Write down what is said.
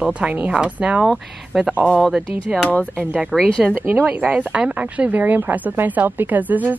Little tiny house now with all the details and decorations. You know what, you guys, I'm actually very impressed with myself because this is